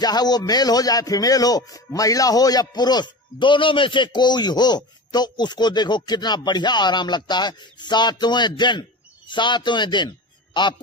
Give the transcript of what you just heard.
चाहे वो मेल हो चाहे फीमेल हो, महिला हो या पुरुष, दोनों में से कोई हो, तो उसको देखो कितना बढ़िया आराम लगता है। सातवें दिन आपको।